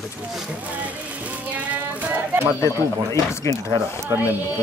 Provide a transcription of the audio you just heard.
मत दे तू, 1 सेकंड ठहरा करने।